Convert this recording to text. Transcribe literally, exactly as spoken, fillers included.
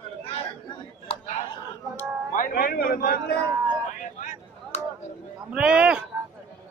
रे.